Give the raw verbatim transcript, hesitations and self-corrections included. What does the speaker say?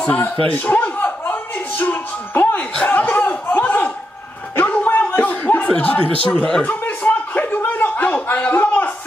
See, fake. Boy, bro, you need to shoot. Boy, I bugging. Yo, you ran, yo, boy. He said you need to shoot her. What you mean it's my crib? You ran up, yo, you got my.